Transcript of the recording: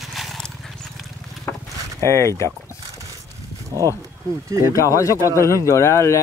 এই দেখো, ও কোটা হয়েছে কত সুন্দর। আর।